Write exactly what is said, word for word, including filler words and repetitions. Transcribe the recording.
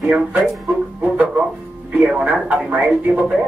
Y en facebook punto com diagonal Abimael Tiempo P R.